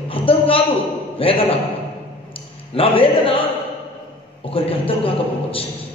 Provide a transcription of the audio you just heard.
అర్థం కాదు వేదన. నా వేదన ఒకరికి అర్థం కాకపోవచ్చు.